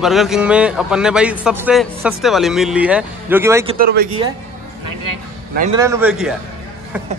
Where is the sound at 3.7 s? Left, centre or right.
Right.